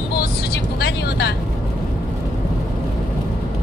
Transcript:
정보 수집 구간이오다.